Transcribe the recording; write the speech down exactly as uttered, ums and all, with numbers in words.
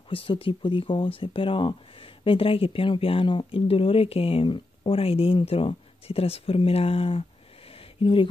Questo tipo di cose, però vedrai che piano piano il dolore che ora hai dentro si trasformerà in un ricordo.